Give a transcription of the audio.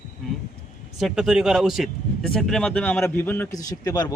Sector তৈরি করা উচিত, যে সেক্টরের মাধ্যমে আমরা বিভিন্ন কিছু শিখতে পারবো।